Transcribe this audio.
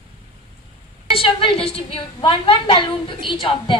Bishop will distribute one balloon to each of them.